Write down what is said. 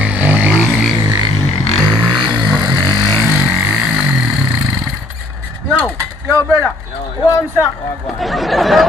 Yo, yo, brother. Yo, yo. What happen, sir? Wah gwaan?